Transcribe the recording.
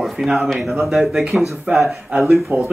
If you know what I mean. They're kings of loopholes.